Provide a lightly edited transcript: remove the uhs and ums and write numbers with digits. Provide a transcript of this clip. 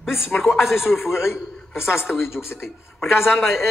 Bis markuu asay soo foocay, rasaasta way joogsatay. Markaasaan dhahay.